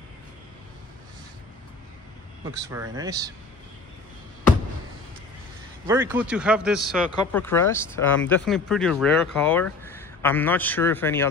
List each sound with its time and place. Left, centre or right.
2.7 s speech: centre
5.9 s speech: centre